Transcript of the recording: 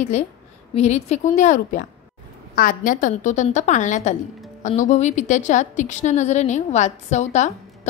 विहिरीत फेकून दे हा रुपया. आज्ञा तंतोतंत पाळण्यात आली. अनुभवी पित्याच्या तीक्ष्ण नजरेने वाचवता.